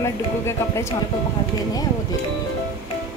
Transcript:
मैं डुग्गू के कपड़े छाने को बाहर देने हैं, वो दे दूँगी।